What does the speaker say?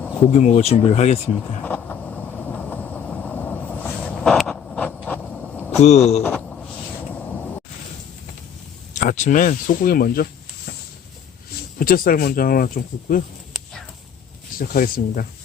고기 먹을 준비를 하겠습니다. Good. 아침엔 소고기 먼저, 부채살 먼저 하나 좀 굽고요. 시작하겠습니다.